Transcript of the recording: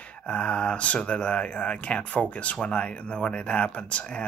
So that I can't focus when it happens.